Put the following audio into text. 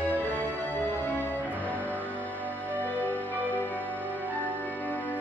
(no speech)